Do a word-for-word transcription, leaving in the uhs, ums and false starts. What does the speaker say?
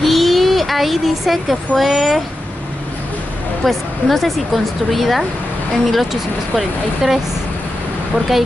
Y ahí dice que fue, pues no sé si construida en mil ochocientos cuarenta y tres, porque ahí